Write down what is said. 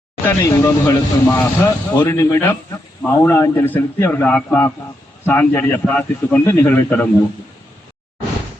அத்தனை உறவுகளுக்குமாக ஒரு நிமிடம் மௌன அஞ்சலி செலுத்தி அவர்கள் ஆத்மா சாந்தியடைய பிரார்த்தித்துக் கொண்டு நிகழ்வை தொடங்குவோம்.